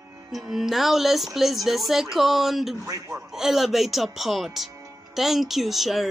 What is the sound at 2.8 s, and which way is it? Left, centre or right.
Speech, right.